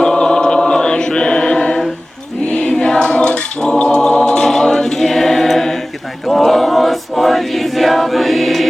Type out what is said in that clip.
Очах наших. Ім'я Господнє, бо Господь з'явився.